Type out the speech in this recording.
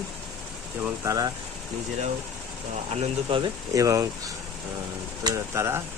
এবং তারা নিজেরাও আনন্দ পাবে এবং তারা।